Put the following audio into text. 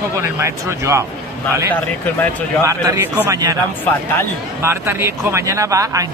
Con el maestro Joao, ¿vale? Marta Riesco, el maestro Joao. Marta Riesco mañana. Fatal. Marta Riesco mañana va a